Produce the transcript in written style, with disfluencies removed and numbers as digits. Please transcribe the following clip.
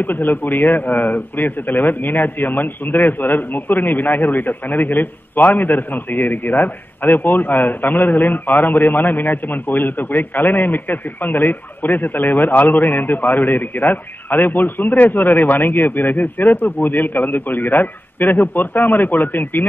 செல்லக்கூடிய குடியரசுத் தலைவர் மீனாட்சி அம்மன், சுந்தரேஸ்வரர், முக்குருணி விநாயகர் உள்ளிட்ட சன்னதிகளில் சுவாமி தரிசனம் செய்ய இருக்கிறார். அதேபோல் தமிழர்களின் பாரம்பரியமான மீனாட்சி அம்மன் கோயிலில் இருக்கக்கூடிய கலைநயமிக்க சிற்பங்களை குடியரசுத் தலைவர் ஆளுநரை நின்று பார்வையிட இருக்கிறார். அதேபோல் சுந்தரேஸ்வரரை வணங்கிய பிறகு சிறப்பு பூஜையில் கலந்து கொள்கிறார். பிறகு பொற்தாமரை குளத்தின் பின்னணி